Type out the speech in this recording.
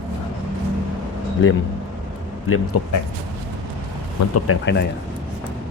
เล็มตกแต่ง เหมือนตกแต่งภายในอ่ะ